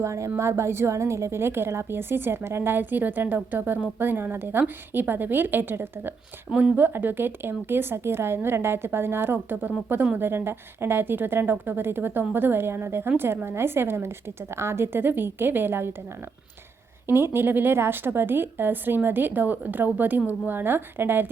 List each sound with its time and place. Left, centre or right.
0.0 s a woman's voice: right
17.1 s a woman's voice: right